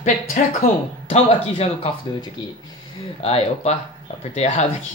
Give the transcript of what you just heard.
Petrecon, tamo aqui já no Call of Duty aqui. Ai, opa, apertei errado aqui.